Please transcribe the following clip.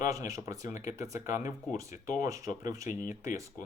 Враження, що працівники ТЦК не в курсі того, що при вчиненні тиску.